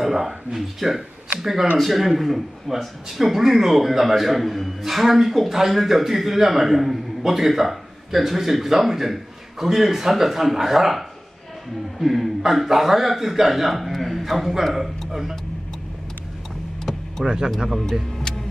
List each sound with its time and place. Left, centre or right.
0.0 s speech: centre
16.9 s vehicle: centre
17.2 s speech: centre